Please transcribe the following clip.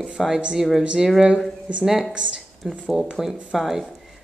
500 is next, and 4.5.